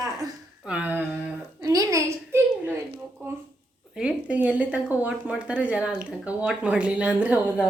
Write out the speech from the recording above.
ನೀನು ಎಷ್ಟು ತಿಂಗಳು ಇರ್ಬೇಕು? ಹೇಳ್ತೀನಿ, ಎಲ್ಲಿ ತನಕ ವೋಟ್ ಮಾಡ್ತಾರೆ ಜನ ಅಲ್ಲಿ ತನಕ. ವೋಟ್ ಮಾಡಲಿಲ್ಲ ಅಂದರೆ ಹೋದ.